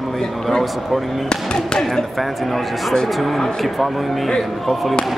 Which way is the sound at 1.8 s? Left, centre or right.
Centre.